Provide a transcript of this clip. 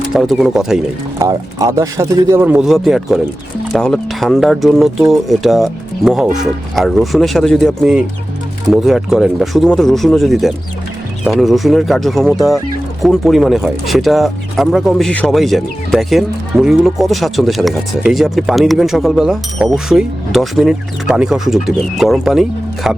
তাহলে তো কোনো কথাই নেই। আর আদার সাথে যদি আবার মধু আপনি অ্যাড করেন, তাহলে ঠান্ডার জন্য তো এটা মহা ঔষধ। আর রসুনের সাথে যদি আপনি মধু অ্যাড করেন বা শুধুমাত্র রসুনও যদি দেন, তাহলে রসুনের কার্যক্ষমতা কোন পরিমাণে হয় সেটা আমরা কম বেশি সবাই জানি। দেখেন মুরগিগুলো কত স্বাচ্ছন্দ্যের সাথে খাচ্ছে। এই যে আপনি পানি দিবেন সকালবেলা, অবশ্যই 10 মিনিট পানি খাওয়ার সুযোগ দিবেন। গরম পানি খাবে।